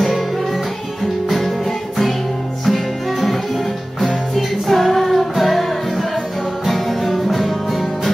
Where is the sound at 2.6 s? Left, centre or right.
Centre.